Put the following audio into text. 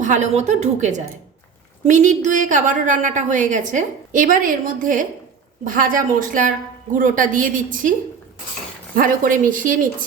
ভালো মতো ঢুকে যায়। মিনিট দুয়েক আবারও রান্নাটা হয়ে গেছে। এবার এর মধ্যে ভাজা মশলার গুঁড়োটা দিয়ে দিচ্ছি, ভালো করে মিশিয়ে নিচ্ছি।